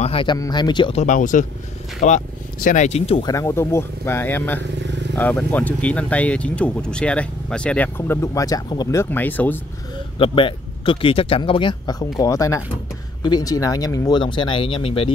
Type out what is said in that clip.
220 triệu thôi, bao hồ sơ các bạn. Xe này chính chủ khả năng ô tô mua và em vẫn còn chữ ký lăn tay chính chủ của chủ xe đây. Và xe đẹp, không đâm đụng va chạm, không ngập nước, máy xấu gập bệ cực kỳ chắc chắn các bác nhé, và không có tai nạn. Quý vị anh chị nào anh em mình mua dòng xe này anh em mình về đi.